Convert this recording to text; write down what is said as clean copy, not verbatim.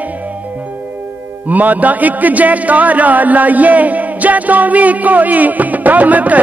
मां दा इक जयकारा लाइए जदों भी कोई कम।